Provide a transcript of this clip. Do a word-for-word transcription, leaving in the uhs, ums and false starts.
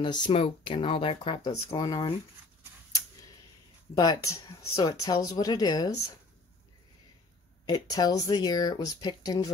The smoke and all that crap that's going on. But, so it tells what it is. It tells the year it was picked and